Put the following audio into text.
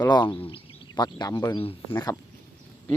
ก็ลองปักดำเบิงนะครับ